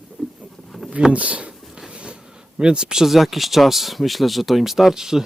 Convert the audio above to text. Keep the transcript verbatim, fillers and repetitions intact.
Więc, więc przez jakiś czas myślę, że to im starczy.